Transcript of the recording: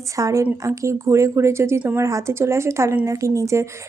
সারের নাকি ঘুরে ঘুরে যদি তোমার হাতে চলে আসে তাহলে নাকি নিজের।